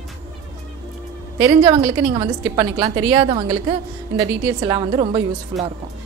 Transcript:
தெரிஞ்சவங்களுக்கு நீங்கள் வந்து ஸ்கிப் பண்ணிக்கலாம், தெரியாதவங்களுக்கு இந்த டீட்டெயில்ஸ் எல்லாம் வந்து ரொம்ப யூஸ்ஃபுல்லாக இருக்கும்.